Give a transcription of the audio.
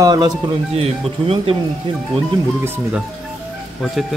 그런지 뭐 조명 때문인지 뭔지 모르겠습니다. 어쨌든.